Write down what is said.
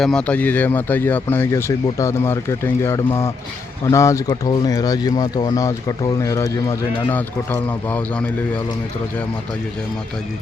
જય માતાજી, જય માતાજી. આપણે આવી ગયા છીએ બોટાદ માર્કેટિંગ યાર્ડમાં અનાજ કઠોળની હરાજીમાં. તો અનાજ કઠોળની હરાજીમાં જઈને અનાજ કઠોળના ભાવ જાણી લેવી. હાલો મિત્રો, જય માતાજી, જય માતાજી.